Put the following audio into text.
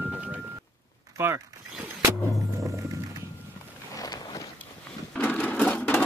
Fire.